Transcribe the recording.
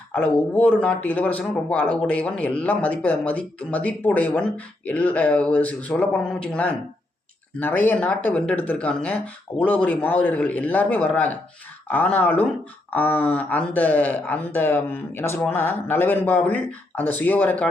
அதில் ஒவ்வொரு நாட்டு இளவரசனும் ரொம்ப அழகுடையவன், எல்லாம் மதிப்புடையவன். சொல்ல போனோம்னு வச்சுங்களேன், நிறைய நாட்டை வென்றெடுத்திருக்கானுங்க. அவ்வளோ பெரிய மாவீரர்கள் எல்லாருமே வர்றாங்க. ஆனாலும் அந்த அந்த என்ன சொல்லுவாங்கன்னா, நளவெண்பாவில் அந்த சுயவர.